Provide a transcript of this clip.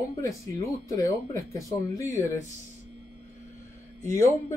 Hombres ilustres, hombres que son líderes y hombres.